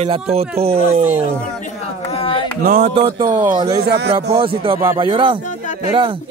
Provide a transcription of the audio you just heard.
La Toto. No, Toto, lo hice a propósito, papá. ¿Llora? ¿Llora?